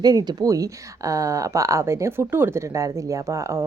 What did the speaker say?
എണീറ്റ് പോയി. അപ്പോൾ അവന് ഫുഡ് കൊടുത്തിട്ടുണ്ടായിരുന്നില്ല. അപ്പോൾ